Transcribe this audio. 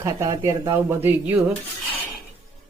ખાતા. અત્યારે તો આવું બધું ગયું.